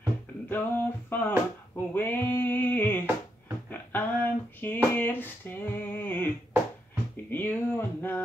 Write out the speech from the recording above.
And though far away, I'm here to stay. If you are not.